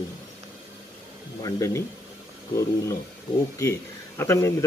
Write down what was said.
मांडणी करून. ओके, आता मी.